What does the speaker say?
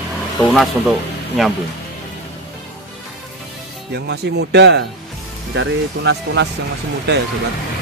Tunas untuk nyambung. Yang masih muda, mencari tunas-tunas yang masih muda ya sobat.